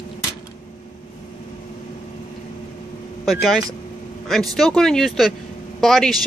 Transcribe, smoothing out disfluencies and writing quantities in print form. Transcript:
But guys, I'm still going to use the body.